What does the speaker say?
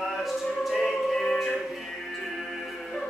To take in here.